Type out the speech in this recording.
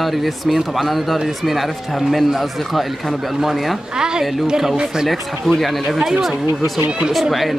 دار الياسمين. طبعا أنا دار الياسمين عرفتها من أصدقائي اللي كانوا بالمانيا، لوكا وفيليكس، حكوا لي عن ال event اللي بيسووه كل أسبوعين.